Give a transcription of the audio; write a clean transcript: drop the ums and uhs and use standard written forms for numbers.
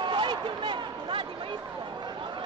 Stojite u mestu, radimo isto.